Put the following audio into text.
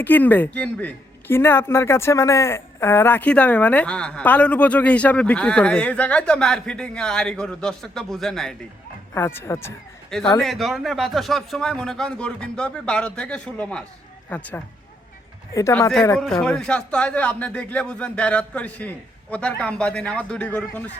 কিনবে, কিনবি, কিনে আপনার কাছে মানে রাখি দামে, মানে হ্যাঁ। পালন উপযোগী হিসাবে বিক্রি করবে। এই জায়গায় তো মার ফিটিং আরি গরু, দর্শক তো বুঝে না এটি। আচ্ছা আচ্ছা, এই জন্য এই ধরনের বাচ্চা সব সময় মনে করেন গরু কিনতে হবে 12 থেকে 16 মাস। আচ্ছা, এটা মাথায় রাখতে হবে। শরীর স্বাস্থ্য হয় যে আপনি দেখলে বুঝবেন দেড় হাত করে শিং, ও তার কাম বাদে না। আমার দুটি গরু কোনো।